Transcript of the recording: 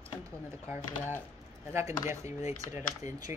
I'm pulling another card for that. Because I can definitely relate to that. That's the intrigue.